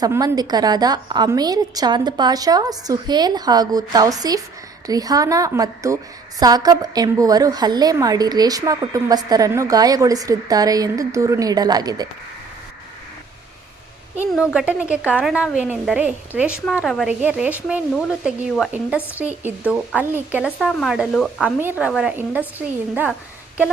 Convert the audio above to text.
ಸಂಬಂಧಿಕರಾದ ಅಮೀರ್, ಚಾಂದ್ ಪಾಷಾ, ಸುಹೇಲ್ ಹಾಗೂ ತೌಸೀಫ್, ರಿಹಾನಾ ಮತ್ತು ಸಾಕಬ್ ಎಂಬುವರು ಹಲ್ಲೆ ಮಾಡಿ ರೇಷ್ಮಾ ಕುಟುಂಬಸ್ಥರನ್ನು ಗಾಯಗೊಳಿಸಿರುತ್ತಾರೆ ಎಂದು ದೂರು ನೀಡಲಾಗಿದೆ. ಇನ್ನು ಘಟನೆಗೆ ಕಾರಣವೇನೆಂದರೆ, ರೇಷ್ಮಾರವರಿಗೆ ರೇಷ್ಮೆ ನೂಲು ತೆಗೆಯುವ ಇಂಡಸ್ಟ್ರಿ ಇದ್ದು, ಅಲ್ಲಿ ಕೆಲಸ ಮಾಡಲು ಅಮೀರ್ ರವರ ಇಂಡಸ್ಟ್ರಿಯಿಂದ ಕೆಲ.